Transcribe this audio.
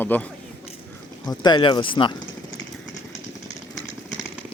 До готеля "Весна".